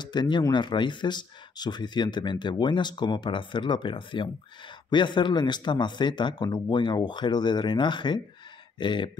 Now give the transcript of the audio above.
Tenían unas raíces suficientemente buenas como para hacer la operación. Voy a hacerlo en esta maceta con un buen agujero de drenaje.